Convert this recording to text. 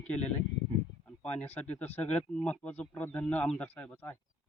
केलेलं आहे आणि पाण्यासाठी तर सगळ्यात महत्त्वाचं प्राधान्य आमदार साहेबाचं आहे.